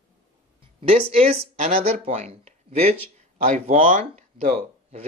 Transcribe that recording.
This is another point which I want the